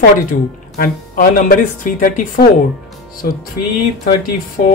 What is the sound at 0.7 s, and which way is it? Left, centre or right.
Speech, left.